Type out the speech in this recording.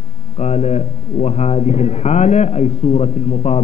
قال وهذه الحالة أي صورة المطابقة.